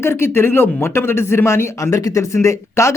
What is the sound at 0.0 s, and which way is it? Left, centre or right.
Speech, left.